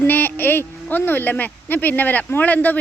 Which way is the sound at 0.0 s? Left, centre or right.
Left.